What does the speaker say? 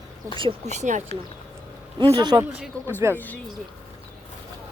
Вообще вкуснятина. Самый Ну, що, лучший кокос в пипец. моей жизни.